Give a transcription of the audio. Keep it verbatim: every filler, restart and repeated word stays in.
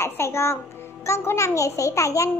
Tại Sài Gòn, con của nam nghệ sĩ tài danh.